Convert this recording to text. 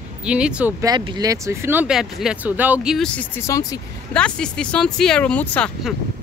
You need to buy biletto. If you don't buy biletto, that will give you 60 something. That 60 something euro muta.